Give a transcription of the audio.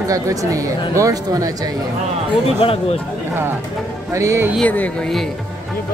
का कुछ नहीं है, गोश्त होना चाहिए, वो भी बड़ा गोश्त। हाँ, और ये देखो, ये।